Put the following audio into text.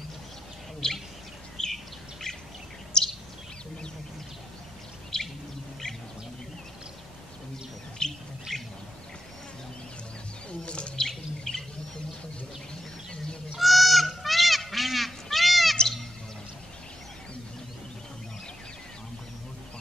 (no speech)